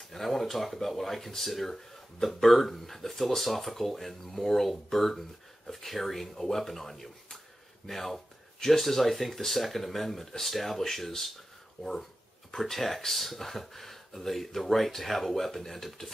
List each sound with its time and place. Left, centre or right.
0.1 s speech: centre
12.4 s speech: centre